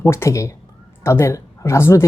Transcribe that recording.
পর থেকেই তাদের রাজনৈতিক।